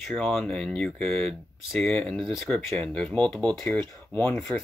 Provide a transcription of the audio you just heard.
Patreon, and you could see it in the description. There's multiple tiers, one for